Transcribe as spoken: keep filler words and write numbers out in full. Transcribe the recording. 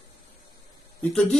І тоді